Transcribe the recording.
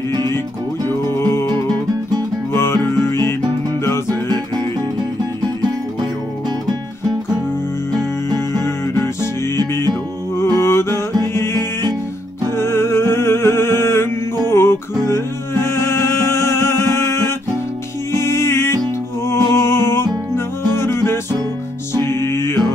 子よ、悪いんだぜエリコよ。苦しみのない天国できっとなるでしょう。幸